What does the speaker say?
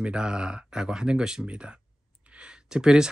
라고 하는 것입니다. 특별히.